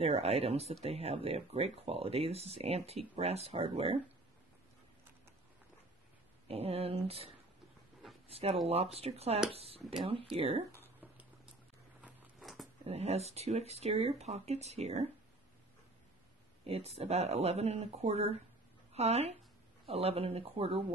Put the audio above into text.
Their items that they have. They have great quality. This is antique brass hardware. And it's got a lobster clasp down here. And it has two exterior pockets here. It's about 11 1/4 high, 11 1/4